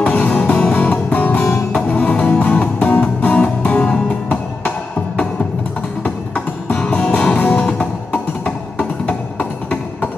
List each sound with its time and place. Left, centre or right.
0.0 s music: left